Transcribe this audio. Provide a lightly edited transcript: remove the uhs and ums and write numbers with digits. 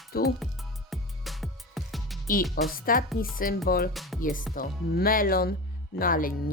Tu. I ostatni symbol jest to melon, no ale